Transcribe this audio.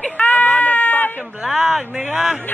I'm on the fucking vlog, nigga.